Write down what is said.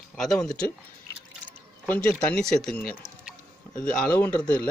அதை வந்துட்டு கொஞ்சம் தண்ணி சேர்த்துக்குங்க. இது அளவுன்றது இல்லை.